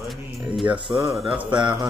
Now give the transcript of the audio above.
Yes, sir. That's 500.